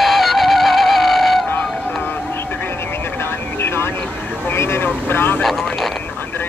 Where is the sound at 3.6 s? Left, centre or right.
Left.